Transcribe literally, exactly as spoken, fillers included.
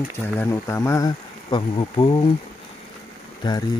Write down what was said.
Jalan utama penghubung dari.